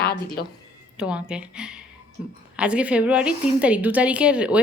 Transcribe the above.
দিল তোমাকে। আজকে ফেব্রুয়ারি 3 তারিখ, 2 তারিখের।